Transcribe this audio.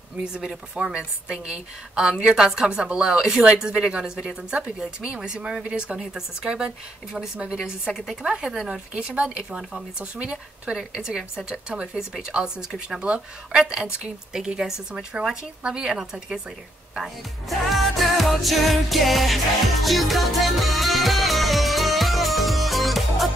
Music video performance thingy. Your thoughts, comments down below. If you like this video, go on this video thumbs up. If you liked me and want to see more of my videos, go and hit the subscribe button. If you want to see my videos the second they come out, hit the notification button. If you want to follow me on social media, Twitter, Instagram, Snapchat, Tumblr, Facebook page, all in the description down below or at the end screen. Thank you guys so much for watching. Love you, and I'll talk to you guys later. Bye. 다 들어줄게. You got me.